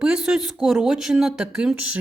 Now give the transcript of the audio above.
Записують скорочено таким чином.